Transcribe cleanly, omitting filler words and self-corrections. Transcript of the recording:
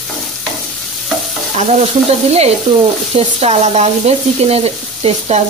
আদা রসুনটা দিলে একটু টেস্টটা আলাদা আসবে, চিকেনের টেস্টটা।